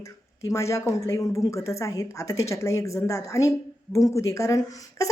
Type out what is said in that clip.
ती माझ्या अकाउंटला येऊन भुंकतच आहेत. आता त्याच्यातला एक जण दादा आणि भुंकू दे, कारण कसं.